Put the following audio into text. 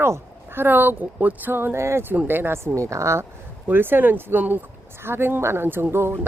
8억 5천에 지금 내놨습니다. 월세는 지금 400만원 정도.